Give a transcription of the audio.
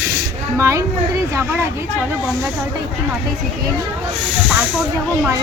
মায়ের মন্দিরে যাবার আগে চলো গঙ্গা জলটা একটু মাথায় ছিটিয়ে নিই, তারপর যাবো মায়ের।